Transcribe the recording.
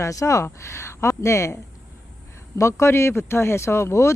라서 네, 먹거리부터 해서 모든.